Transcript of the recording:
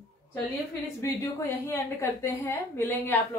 चलिए फिर इस वीडियो को यहीं एंड करते हैं, मिलेंगे आप लोग।